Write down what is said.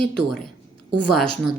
Тори. Уважно.